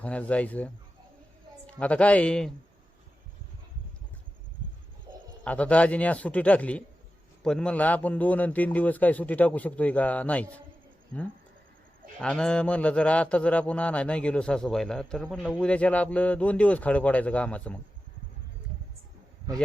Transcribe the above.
दवाखान्यात जायचं. आता काय आहे? आता दाजीने आज सुट्टी टाकली, पण म्हणलं आपण 2 आणि 3 दिवस काय सुट्टी टाकू शकतोय का? नाहीच. हं? आणि म्हणलं जर आता जर आपण आणाय नाही गेलो सासूबाईला, तर म्हणलं उद्याच्याला आपलं 2 दिवस खाडं पडायचं कामाचं मग. म्हणजे.